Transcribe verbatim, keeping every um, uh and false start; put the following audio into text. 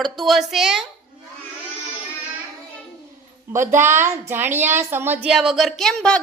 પડતું હશે? બધા જાણ્યા સમજ્યા વગર કેમ ભાગ?